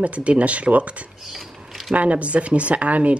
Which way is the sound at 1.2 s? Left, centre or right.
Centre.